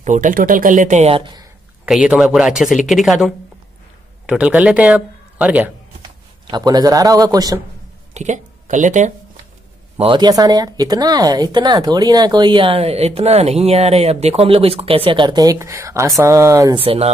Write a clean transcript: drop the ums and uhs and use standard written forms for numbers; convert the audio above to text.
Total कर लेते हैं यार, कहिए तो मैं पूरा अच्छे से लिख के दिखा दूं। टोटल कर लेते हैं आप, और क्या आपको नजर आ रहा होगा क्वेश्चन, ठीक है कर लेते हैं। बहुत ही आसान है यार, इतना थोड़ी ना कोई यार, इतना नहीं यार। अब देखो हम लोग इसको कैसे करते हैं, एक आसान से।